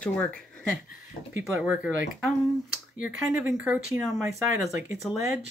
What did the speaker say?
To work. People at work are like, you're kind of encroaching on my side. I was like, it's a ledge.